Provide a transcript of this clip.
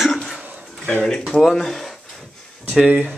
Okay, ready? 1, 2.